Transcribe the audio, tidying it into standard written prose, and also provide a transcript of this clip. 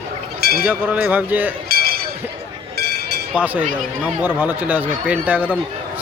পূজা করালে ভাবছে পাস হয়ে যাবে, নম্বর ভালো চলে আসবে, পেনটা একদম।